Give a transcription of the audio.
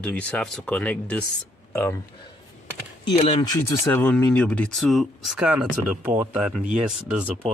Do is have to connect this ELM327 Mini OBD2 scanner to the port, and yes, there's the port.